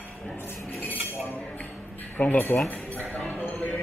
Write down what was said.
Prends-toi.